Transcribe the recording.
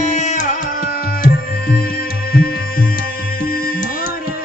Hare.